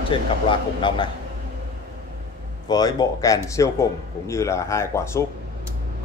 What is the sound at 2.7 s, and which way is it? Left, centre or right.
Speech, centre.